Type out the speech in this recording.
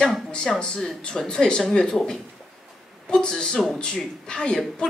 像不像是纯粹声乐作品？不只是舞剧，它也不。